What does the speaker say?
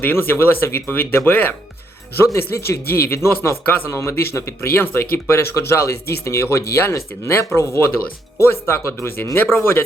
З'явилася відповідь ДБР. Жодних слідчих дій відносно вказаного медичного підприємства, які перешкоджали здійсненню його діяльності, не проводилось. Ось так от, друзі, не проводять.